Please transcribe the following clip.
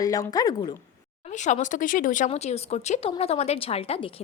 লঙ্কার গুঁড়ো। আমি সমস্ত কিছুই 2 চামচ ইউজ করছি, তোমরা তোমাদের ঝালটা দেখে।